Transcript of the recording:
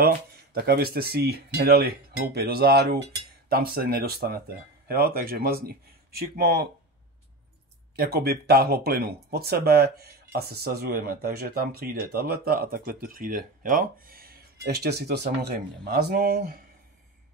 Jo, tak abyste si ji nedali hloupě do zádu, tam se nedostanete. Jo, takže mazní šikmo, jakoby táhlo plynu od sebe a sesazujeme. Takže tam přijde tahleta a takhle to přijde, jo. Ještě si to samozřejmě máznu.